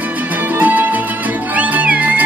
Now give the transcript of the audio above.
(no speech)